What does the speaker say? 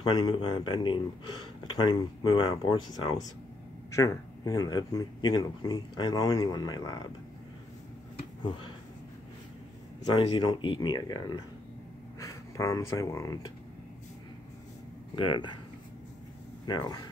Come on, move out of Bendy. Come on, move out of Boris's house. Sure, you can live with me. You can live with me. I allow anyone in my lab. As long as you don't eat me again. Promise I won't. Good. Now,